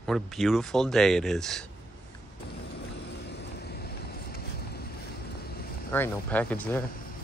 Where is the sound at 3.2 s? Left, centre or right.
Left.